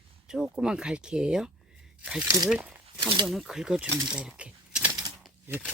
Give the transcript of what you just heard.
조그만 갈퀴예요. 갈퀴를 한 번은 긁어줍니다. 이렇게. 이렇게.